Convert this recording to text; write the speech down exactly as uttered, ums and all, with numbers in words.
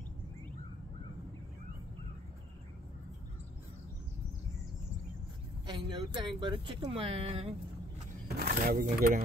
Ain't no thing but a chicken wing. Now we're gonna go down.